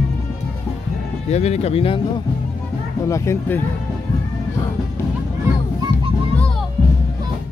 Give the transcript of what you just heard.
Ya viene caminando toda la gente.